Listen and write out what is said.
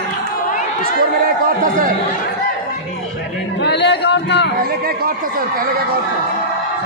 Score मेरा एक और था सर। पहले एक और था। पहले का एक और था सर, पहले का एक और था।